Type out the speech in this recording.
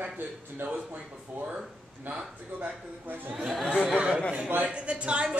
Back to Noah's point before, not to go back to the question, but The time.